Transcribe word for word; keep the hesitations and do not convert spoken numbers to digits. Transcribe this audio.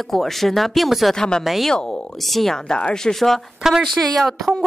果实呢，并不是说他们没有信仰的，而是说他们是要通过。